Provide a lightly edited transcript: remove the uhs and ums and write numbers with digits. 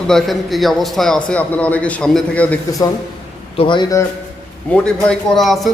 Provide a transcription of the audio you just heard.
দেখেন কি অবস্থায় আছে, আপনারা অনেকে সামনে থেকে দেখতে চান। তো ভাই এটা মডিফাই করা আছে।